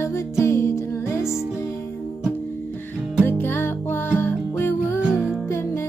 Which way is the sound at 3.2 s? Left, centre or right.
Left.